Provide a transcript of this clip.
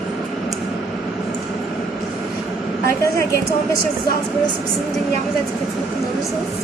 Arkadaşlar, GT 15 36 burası bizim dünyamız etiketini kullanırsanız.